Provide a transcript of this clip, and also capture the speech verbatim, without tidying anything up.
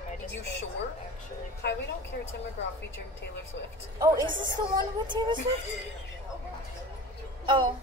You sure? Hi, We Don't Care, Tim McGraw featuring Taylor Swift. Oh, is this the one with Taylor Swift? Oh.